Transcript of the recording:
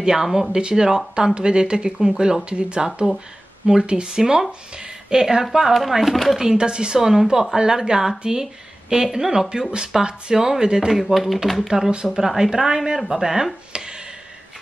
Vediamo, deciderò, tanto vedete che comunque l'ho utilizzato moltissimo. E qua ormai i fondotinta si sono un po' allargati e non ho più spazio, vedete che qua ho dovuto buttarlo sopra ai primer, vabbè.